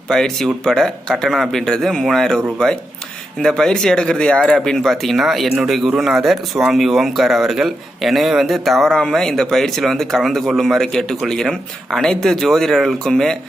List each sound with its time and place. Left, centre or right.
0.1 s a man's voice: centre